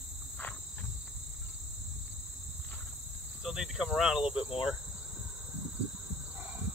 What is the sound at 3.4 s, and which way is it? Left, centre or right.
Cricket, centre.